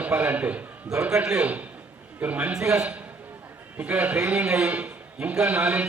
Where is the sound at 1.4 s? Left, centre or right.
Right.